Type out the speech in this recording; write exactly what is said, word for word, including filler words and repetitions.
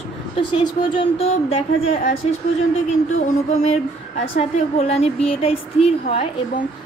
তো শেষ পর্যন্ত দেখা যায়, শেষ পর্যন্ত কিন্তু অনুপমের সাথে কল্যাণীর বিয়েটা স্থির হয় এবং।